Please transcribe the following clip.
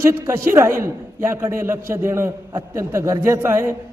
कशी राहील याकडे लक्ष देणं अत्यंत गरजेचं आहे.